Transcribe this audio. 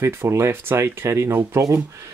It for left side carry, no problem.